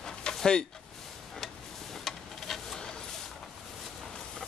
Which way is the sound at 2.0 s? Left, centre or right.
Centre.